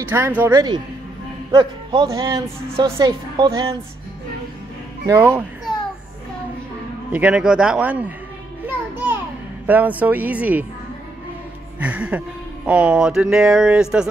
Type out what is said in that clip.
Times already. Look, hold hands. So safe. Hold hands. No? You're gonna go that one? No, there. But that one's so easy. Oh, Daenerys doesn't.